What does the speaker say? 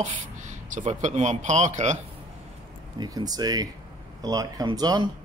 Off. So if I put them on Parker, you can see the light comes on.